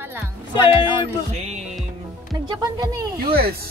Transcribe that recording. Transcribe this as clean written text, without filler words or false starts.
Lang. One and only. Same. Nag-Japan ka na eh. US.